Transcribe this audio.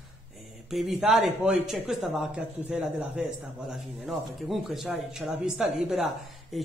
Per evitare poi, cioè questa va anche a tutela della festa poi alla fine, no? Perché comunque c'è la pista libera e